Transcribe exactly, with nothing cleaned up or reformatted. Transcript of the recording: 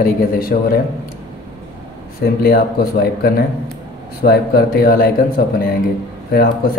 तरीके से शो हो रहा है। सिंपली आपको स्वाइप करना है, स्वाइप करते ही ऑल आइकन्स open आएंगे। फिर आपको।